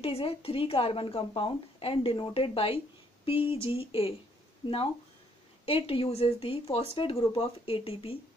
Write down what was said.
It is a 3-carbon compound and denoted by PGA. Now it uses the phosphate group of ATP.